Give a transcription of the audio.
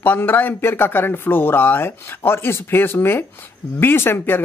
15 ampere का current flow हो रहा है और इस फेस में 20 एम्पियर।